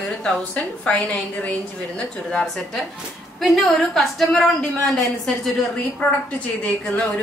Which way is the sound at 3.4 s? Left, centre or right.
Centre.